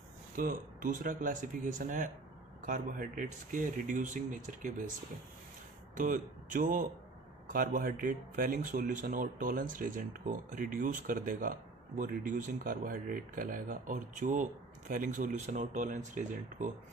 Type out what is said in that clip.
तो दूसरा क्लासिफिकेशन है कार्बोहाइड्रेट्स के रिड्यूसिंग नेचर के बेस पे। तो जो carbohydrate Fehling solution और टोलेंस रिएजेंट को रिड्यूस कर देगा वो रिड्यूसिंग कार्बोहाइड्रेट कहलाएगा, और जो फेलिंग सॉल्यूशन और टोलेंस रिएजेंट को